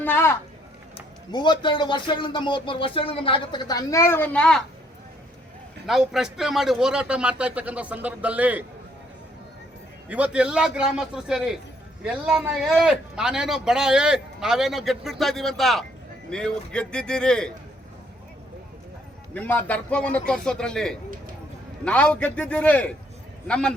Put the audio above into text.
32 ವರ್ಷಗಳಿಂದ, 33 ವರ್ಷಗಳಿಂದ ನಮ್ಗೆ ಆಗಿರ್ತಕ್ಕಂಥ ಅನ್ಯಾಯವನ್ನ ನಾವು ಪ್ರಶ್ನೆ ಮಾಡಿ ಹೋರಾಟ ಮಾಡ್ತಾ ಇರ್ತಕ್ಕಂಥ ಸಂದರ್ಭದಲ್ಲಿ ಇವತ್ತು ಎಲ್ಲ ಗ್ರಾಮಸ್ಥರು ಸೇರಿ ಎಲ್ಲ ನಾನೇನೋ ಬಡ, ನಾವೇನೋ ಗೆದ್ಬಿಡ್ತಾ ಇದೀವಿ ಅಂತ. ನೀವು ಗೆದ್ದಿದ್ದೀರಿ. ನಿಮ್ಮ ದರ್ಪವನ್ನು ತೋರಿಸೋದ್ರಲ್ಲಿ ನಾವು ಗೆದ್ದಿದ್ದೀರಿ. ನಮ್ಮ.